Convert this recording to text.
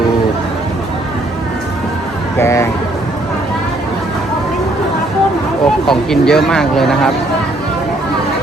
แกง โอ้ของกินเยอะมากเลยนะครับ